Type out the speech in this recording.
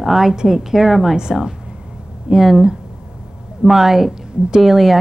I take care of myself in my daily